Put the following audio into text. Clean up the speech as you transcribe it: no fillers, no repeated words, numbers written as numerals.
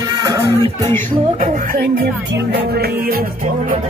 Коли прийшло кохання в дім, горіло.